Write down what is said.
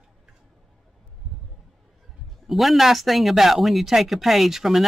One nice thing about when you take a page from an